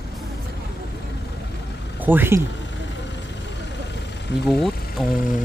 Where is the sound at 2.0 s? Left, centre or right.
Centre.